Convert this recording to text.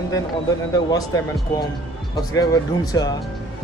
And then on the watch time and kom subscriber dumsa.